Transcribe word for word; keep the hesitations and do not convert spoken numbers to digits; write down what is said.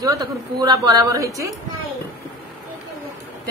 ଦେଖନ୍ତୁ, ପୁରା ବରାବର ହେଇଛି।